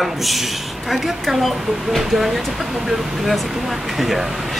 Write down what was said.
Kaget kalau jalannya cepat mobil generasi tua. Iya.